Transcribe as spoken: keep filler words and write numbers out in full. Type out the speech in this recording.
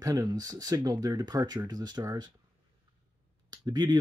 Pennons signaled their departure to the stars. The beauty